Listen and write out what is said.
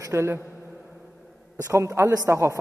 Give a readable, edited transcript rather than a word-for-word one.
Stelle, es kommt alles darauf